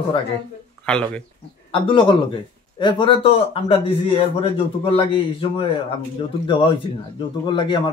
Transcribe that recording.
বছর আগে। কার লগে? আব্দুল হকর লগে। এরপরে তো আমরা দিছি, এরপরে যৌতুকর লাগি এই সময় যৌতুক দেওয়া হয়েছিল না, যৌতুকর লাগি আমার।